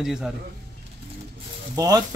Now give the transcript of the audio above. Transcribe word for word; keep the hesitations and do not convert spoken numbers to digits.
जी सारे बहुत।